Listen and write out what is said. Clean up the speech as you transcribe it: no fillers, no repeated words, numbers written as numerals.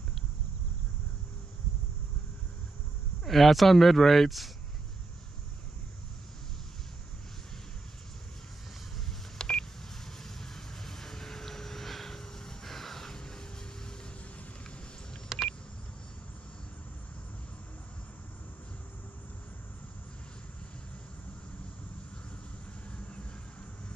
Yeah, it's on mid rates.